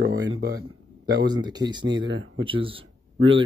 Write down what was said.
Growing, but that wasn't the case neither, which is really,